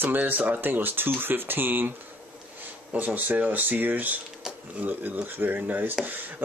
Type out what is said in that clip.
Some I think it was $2.15. Was on sale at Sears. It looks very nice.